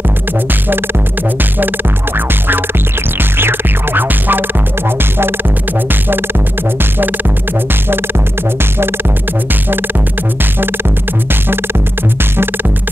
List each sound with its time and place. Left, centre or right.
2.1 s music: right
6.8 s music: right